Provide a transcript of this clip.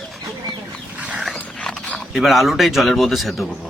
এবার আলুটাই জলের মধ্যে সেদ্ধ করবো।